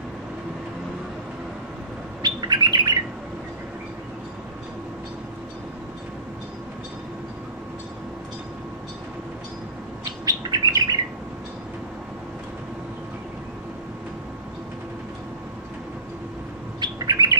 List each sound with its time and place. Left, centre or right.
2.2 s bird: right
10.2 s bird: right
16.8 s bird: right